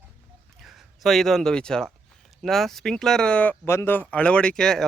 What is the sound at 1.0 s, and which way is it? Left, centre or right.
Speech, centre.